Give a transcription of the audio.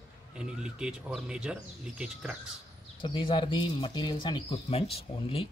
any leakage or major leakage cracks. So these are the materials and equipments only.